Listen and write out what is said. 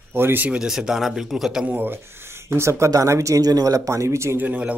और इसी वजह से दाना बिल्कुल ख़त्म हुआ है। इन सब का दाना भी चेंज होने वाला, पानी भी चेंज होने वाला।